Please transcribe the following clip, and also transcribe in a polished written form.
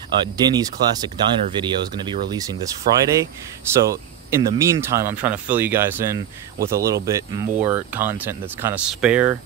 Denny's Classic Diner video is going to be releasing this Friday. So in the meantime, I'm trying to fill you guys in with a little bit more content that's kind of spare.